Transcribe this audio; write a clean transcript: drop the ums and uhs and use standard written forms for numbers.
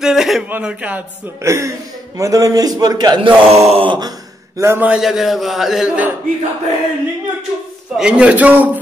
Telefono, cazzo. Ma dove mi hai sporcato? No! La maglia della... I capelli, il mio ciuffo. Il mio ciuffo!